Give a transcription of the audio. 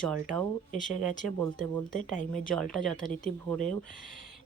জলটাও এসে গেছে বলতে বলতে, টাইমের জলটা যথারীতি ভরেও।